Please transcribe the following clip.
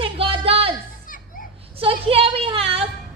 God does. So here we have